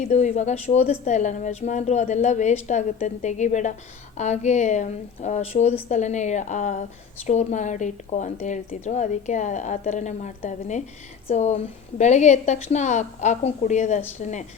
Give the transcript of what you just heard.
ಇದು ಇವಾಗ ಶೋಧಿಸ್ತಾ ಇಲ್ಲ ನಮ್ಮ ಯಜಮಾನ್ರು, ಅದೆಲ್ಲ ವೇಸ್ಟ್ ಆಗುತ್ತೆ ಅಂತ ತೆಗಿಬೇಡ, ಹಾಗೇ ಶೋಧಿಸ್ದಲೇ ಸ್ಟೋರ್ ಮಾಡಿ ಇಟ್ಕೊ ಅಂತ ಹೇಳ್ತಿದ್ರು. ಅದಕ್ಕೆ ಆ ಥರನೇ ಮಾಡ್ತಾಯಿದ್ದೀನಿ. ಸೊ ಬೆಳಗ್ಗೆ ಎದ್ದ ತಕ್ಷಣ ಹಾಕೊಂಡು ಕುಡಿಯೋದು ಅಷ್ಟೇ.